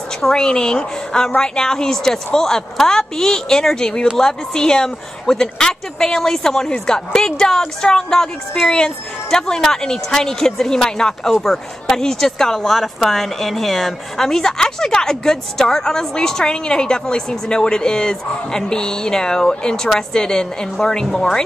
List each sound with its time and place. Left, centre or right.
0.3 s a woman's voice: centre